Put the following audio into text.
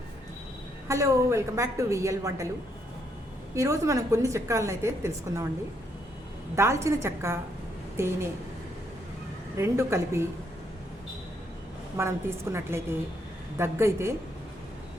Hello, welcome back to VL వంటలు. ఈరోజు మనం కొన్ని చిట్కాలను అయితే తెలుసుకుందామండి. దాల్చిన చెక్క, తేనె రెండు కలిపి మనం తీసుకున్నట్లయితే దగ్గైతే.